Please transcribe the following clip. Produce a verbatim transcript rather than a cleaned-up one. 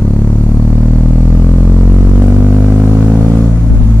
(no speech)